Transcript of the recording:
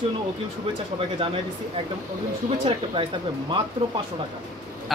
জন্য অগ্রিম শুভেচ্ছা সবাইকে জানিয়ে দিচ্ছি, একদম অগ্রিম শুভেচ্ছার একটা প্রাইস থাকবে মাত্র 500 টাকা।